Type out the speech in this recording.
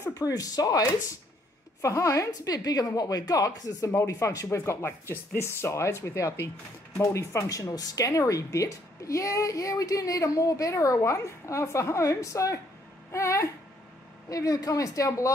Approved size for home. It's a bit bigger than what we've got because it's the multifunction. We've got like just this size without the multifunctional scannery bit. But yeah, we do need a more betterer one for home. So leave it in the comments down below.